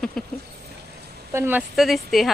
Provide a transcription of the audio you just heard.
पण मस्त दिसते. हा.